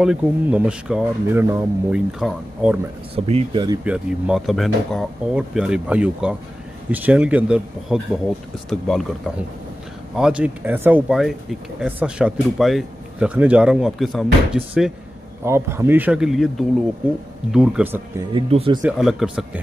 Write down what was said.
वालेकुम, नमस्कार। मेरा नाम मोइन खान और मैं सभी प्यारी प्यारी माता बहनों का और प्यारे भाइयों का इस चैनल के अंदर बहुत बहुत इस्तकबाल करता हूं। आज एक ऐसा उपाय, एक ऐसा शातिर उपाय रखने जा रहा हूं आपके सामने जिससे आप हमेशा के लिए दो लोगों को दूर कर सकते हैं, एक दूसरे से अलग कर सकते हैं।